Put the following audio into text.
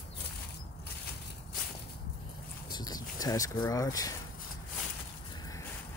This is the detached garage.